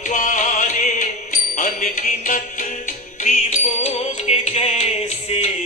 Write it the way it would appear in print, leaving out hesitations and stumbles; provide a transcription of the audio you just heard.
द्वारे अनगिनत दीपों के जैसे।